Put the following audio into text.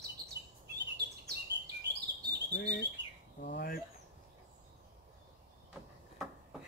Quick. Bye.